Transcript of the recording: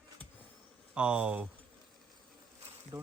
Oh.